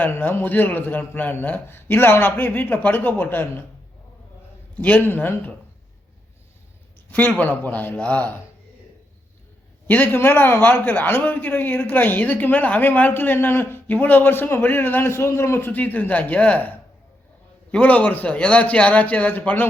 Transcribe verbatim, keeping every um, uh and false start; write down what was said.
என்ன, முதியோர் இல்லத்துக்கு அனுப்புனா என்ன, இல்லை அவனை அப்படியே வீட்டில் படுக்க போட்டா என்ன, என்னன்ற ஃபீல் பண்ண போகிறாங்களா? இதுக்கு மேலே அவன் வாழ்க்கையில் அனுபவிக்கிறவங்க இருக்கிறாங்க. இதுக்கு மேலே அவன் வாழ்க்கையில் என்னன்னு இவ்வளோ வருஷமாக வெளியில் தானே சுதந்திரமாக சுற்றிட்டு இருந்தாங்க. இவ்வளோ வருஷம் ஏதாச்சும் யாராச்சும் ஏதாச்சும் பண்ண.